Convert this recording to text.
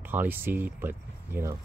Polyseed, but you know,